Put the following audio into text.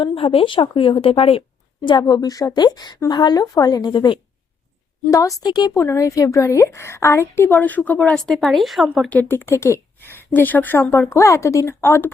ভাবে সক্রিয় হতে পারে, যা ভবিষ্যতে ভালো ফল এনে দেবে। 10 থেকে 15ই ফেব্রুয়ারির আরেকটি বড় সুখবর আসতে পারে সম্পর্কের দিক থেকে। যেসব সম্পর্ক এতদিন অদ্ভুত।